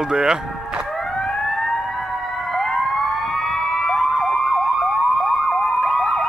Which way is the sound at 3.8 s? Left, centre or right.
Centre.